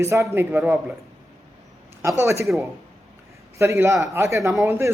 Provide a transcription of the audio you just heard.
Resort இன்னைக்கு வருவாப்புல, அப்போ வச்சுக்கிடுவோம். சரிங்களா? ஆக நம்ம வந்து